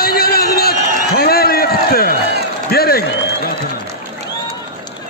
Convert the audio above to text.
Rahmat. Halol yiqitdi. Bering.